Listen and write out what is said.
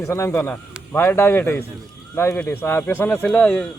নামতো না ভাই, ডায়াবেটিস। আর পেছনে ছিল।